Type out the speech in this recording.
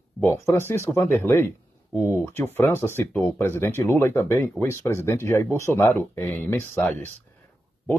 Bom, Francisco Vanderlei, o tio França, citou o presidente Lula e também o ex-presidente Jair Bolsonaro em mensagens.